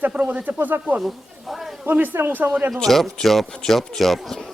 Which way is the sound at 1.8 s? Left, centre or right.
Right.